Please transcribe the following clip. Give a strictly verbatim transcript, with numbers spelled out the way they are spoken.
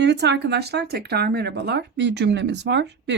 Evet arkadaşlar, tekrar merhabalar. Bir cümlemiz var. Bir